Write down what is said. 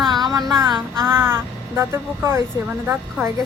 আমার না দাঁতে পোকা হয়েছে, মানে দাঁত ক্ষয় গেছে।